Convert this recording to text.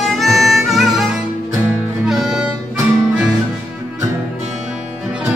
(no speech)